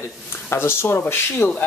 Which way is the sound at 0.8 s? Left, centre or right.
Left.